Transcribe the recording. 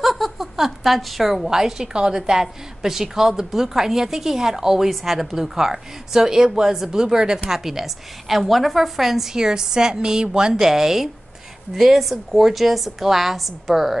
I'm not sure why she called it that, but she called the blue car, and I think he had always had a blue car. So it was a bluebird of happiness. And one of our friends here sent me one day this gorgeous glass bird.